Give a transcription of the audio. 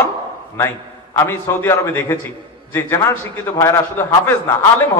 নাই। আমি সৌদি আরবে দেখেছি যে জেনারেল শিক্ষিত ভাইরা শুধু হাফেজ না, আলেম।